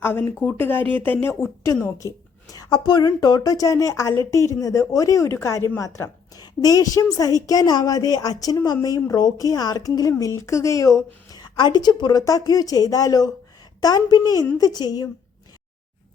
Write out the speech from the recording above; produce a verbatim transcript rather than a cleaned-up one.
അവൻ കൂട്ടുകാരിയെ തന്നെ ഉറ്റുനോക്കി. അപ്പോഴും ടോട്ടോച്ചാനെ അലട്ടിയിരുന്നത് ഒരേ ഒരു കാര്യം മാത്രം. ദേഷ്യം സഹിക്കാനാവാതെ അച്ഛനും അമ്മയും റോക്കിയെ ആർക്കെങ്കിലും വിൽക്കുകയോ അടിച്ചു പുറത്താക്കുകയോ ചെയ്താലോ? താൻ പിന്നെ എന്ത് ചെയ്യും?